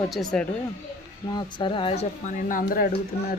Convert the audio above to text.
వచ్చేసాడు. మా ఒకసారి హాయ్ చెప్పమని నిన్న అందరూ అడుగుతున్నారు.